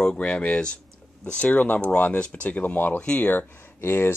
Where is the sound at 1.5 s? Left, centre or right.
Left.